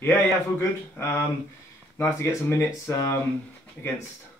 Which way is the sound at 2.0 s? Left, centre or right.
Left.